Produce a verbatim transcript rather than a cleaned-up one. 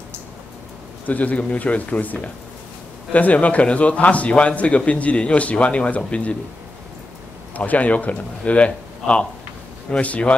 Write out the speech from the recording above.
这就是个 mutual exclusive 啊。但是有没有可能说他喜欢这个冰激凌，又喜欢另外一种冰激凌？好像有可能啊，对不对？啊，因为喜欢。